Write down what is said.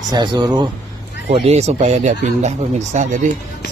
Saya suruh kode supaya dia pindah pemirsa. Jadi.